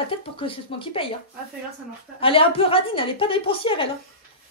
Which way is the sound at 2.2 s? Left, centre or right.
Centre.